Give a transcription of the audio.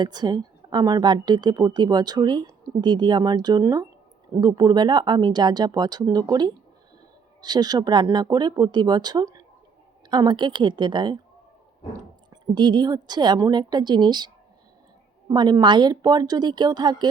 আমার বার্থডেতে প্রতি বছরই দিদি আমার জন্য দুপুরবেলা আমি যা যা পছন্দ করি সেসব রান্না করে প্রতি বছর আমাকে খেতে দেয়। দিদি হচ্ছে এমন একটা জিনিস, মানে মায়ের পর যদি কেউ থাকে।